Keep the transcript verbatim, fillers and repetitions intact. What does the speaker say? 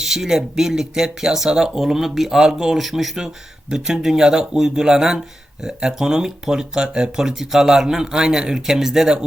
Birlikte piyasada olumlu bir algı oluşmuştu. Bütün dünyada uygulanan e, ekonomik politika, e, politikalarının aynen ülkemizde de.